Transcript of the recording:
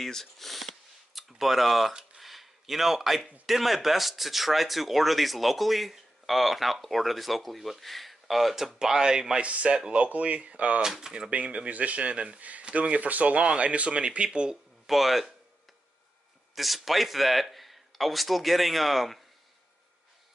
But you know, I did my best to try to order these locally. Not order these locally, but to buy my set locally. You know, being a musician and doing it for so long, I knew so many people, but despite that, I was still getting